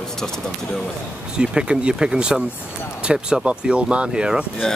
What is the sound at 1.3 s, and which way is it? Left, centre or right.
Speech, centre.